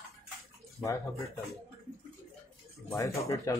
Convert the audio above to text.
BIOS update चालू, BIOS update चालू.